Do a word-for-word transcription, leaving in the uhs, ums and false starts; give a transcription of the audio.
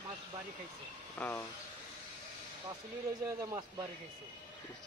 মাছ বাড়ি খাইছে। ও। পাঁচুলির ওই জায়গায় মাছ বাড়ি খাইছে।